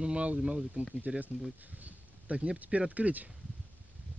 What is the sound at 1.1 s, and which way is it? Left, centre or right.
Speech, right.